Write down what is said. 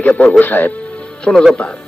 পড়বো সাহেব। শোনো জব্বার।